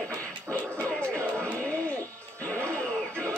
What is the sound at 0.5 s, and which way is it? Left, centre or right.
Music, left.